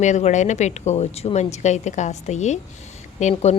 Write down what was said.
మీద కూడా అయినా పెట్టుకోవచ్చు, మంచిగా అయితే కాస్తాయి. నేను కొన్ని.